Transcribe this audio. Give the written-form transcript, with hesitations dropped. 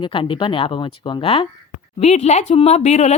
கண்டிப்பாக ஞாபகம் வச்சுக்கோங்க. வீட்டில் சும்மா பீரோவில்.